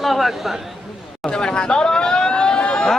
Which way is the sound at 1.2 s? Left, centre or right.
Left.